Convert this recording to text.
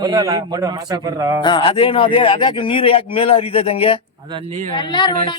ಅದೇನು ಅದ್ಯಾಕೆ ನೀರು ಯಾಕೆ ಮೇಲೆ ಹರಿತೈತೆ ಹಂಗೆ? ಅದಲ್ಲಿ.